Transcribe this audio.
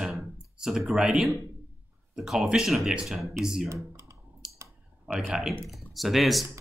So the gradient, the coefficient of the x term, is 0. Okay, so there's